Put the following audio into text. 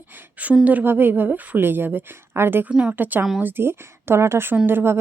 সুন্দরভাবে এইভাবে ফুলে যাবে। আর দেখুন, একটা চামচ দিয়ে তলাটা সুন্দরভাবে।